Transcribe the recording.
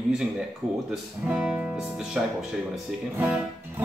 Using that chord, this is the shape I'll show you in a second.